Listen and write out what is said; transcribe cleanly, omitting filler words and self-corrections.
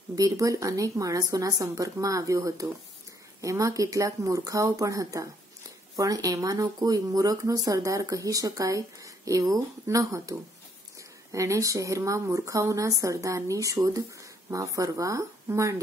બિરબલ અનેક માણસોના સંપર્કમાં આવ્યો હતો. એમાં કેટલાક મૂર્ખાઓ પણ હતા, પણ એમાંનો કોઈ મૂરખનો સરદાર કહી શકાય એવો ન હતો. એણે શહેરમાં મૂર્ખાઓના સરદારની શોધમાં ફરવા માંડ્યું.